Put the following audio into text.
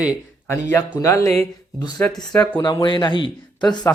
आणि या कुणालने दुसऱ्या तिसऱ्या कोणामुळे नाही तर.